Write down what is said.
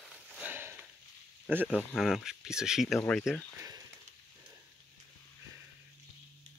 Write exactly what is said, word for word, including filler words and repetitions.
Is it? Oh, I don't know, piece of sheet metal right there.